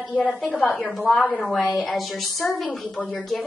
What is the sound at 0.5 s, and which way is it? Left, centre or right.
Speech, centre.